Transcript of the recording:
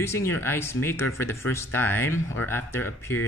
Using your ice maker for the first time or after a period.